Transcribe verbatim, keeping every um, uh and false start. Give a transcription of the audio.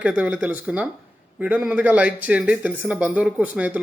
అయితే వెళ్ళి తెలుసుకుందాం. వీడియోను ముందుగా లైక్ చేయండి, తెలిసిన బంధువులకు, స్నేహితులకు.